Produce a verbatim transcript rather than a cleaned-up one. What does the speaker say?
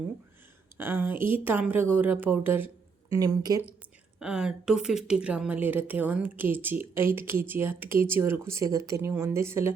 ಈ ತಾಮ್ರಗೌರ ಪೌಡರ್ ನಿಮಗೆ two fifty ಗ್ರಾಮಲ್ಲಿರುತ್ತೆ. ಒಂದು ಕೆ ಜಿ, ಐದು ಕೆ ಜಿ, ಹತ್ತು ಕೆ ಜಿವರೆಗೂ ಸಿಗುತ್ತೆ. ನೀವು ಒಂದೇ ಸಲ.